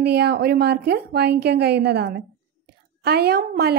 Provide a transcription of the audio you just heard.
എന്ത് ചെയ്യുക, ഒരു മാർക്ക് വാങ്ങിക്കാൻ കഴിയുന്നതാണ്. I am.